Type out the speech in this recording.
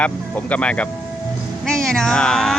ครับผมก็มากับ แม่ยายน้อ